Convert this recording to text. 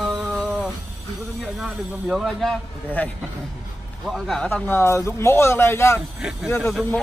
Đừng có kinh nghiệm nhá, đừng có biếu đây nhá. Gọi cả cái thằng Dũng Mỗ ra đây nhá. Dũng Mỗ.